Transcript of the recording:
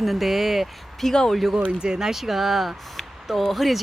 했는데 비가 오려고 이제 날씨가 또 흐려지.